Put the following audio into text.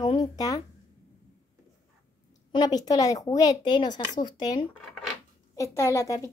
Gomita. Una pistola de juguete, no se asusten. Esta es la tapita.